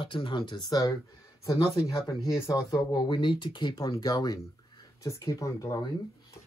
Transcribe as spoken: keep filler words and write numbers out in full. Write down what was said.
Pattern Hunters. So, so nothing happened here. So I thought, well, we need to keep on going. Just keep on glowing.